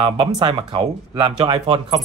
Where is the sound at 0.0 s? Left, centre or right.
Centre.